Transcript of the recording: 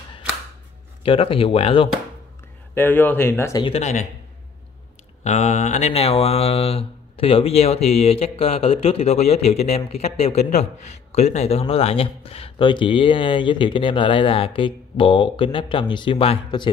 Chơi rất là hiệu quả luôn. Đeo vô thì nó sẽ như thế này nè. Anh em nào theo dõi video thì chắc clip trước thì tôi có giới thiệu cho anh em cái cách đeo kính rồi. Clip này tôi không nói lại nha. Tôi chỉ giới thiệu cho anh em là đây là cái bộ kính áp tròng nhìn xuyên bài. Tôi sẽ